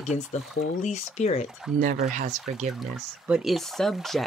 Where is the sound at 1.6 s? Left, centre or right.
Right.